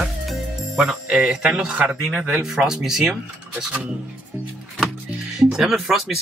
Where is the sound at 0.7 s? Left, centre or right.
Centre.